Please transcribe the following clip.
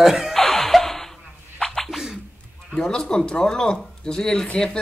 Yo los controlo. Yo soy el jefe.